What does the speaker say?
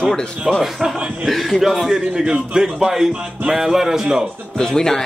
Short as fuck. Y'all see any niggas dick biting, man, let us know. Cause we not.